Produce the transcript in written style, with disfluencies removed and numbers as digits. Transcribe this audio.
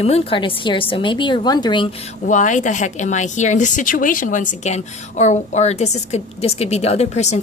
Moon card is here, so maybe you're wondering, why the heck am I here in this situation once again? Or this could be the other person.